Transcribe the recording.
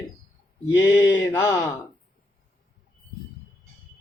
ఏనా.